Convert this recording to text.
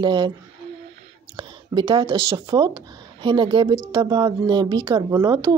بتاعة الشفاط. هنا جابت طبعا بيكربوناتو.